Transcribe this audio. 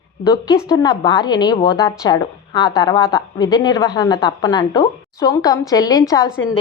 దుఃఖిస్తున్న భార్యని ఓదార్చాడు. ఆ తర్వాత విధి నిర్వహణ తప్పనంటూ సుంకం చెల్లించాల్సిందే.